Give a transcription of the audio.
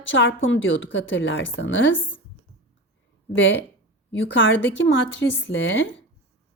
Çarpım diyorduk hatırlarsanız. Ve yukarıdaki matrisle